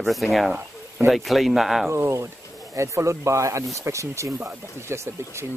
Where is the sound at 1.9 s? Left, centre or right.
Right.